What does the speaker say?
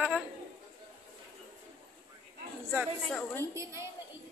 Zat sa 18 ayun.